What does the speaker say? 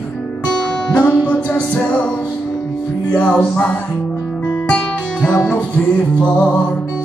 None but ourselves, free our mind. Have no fear for.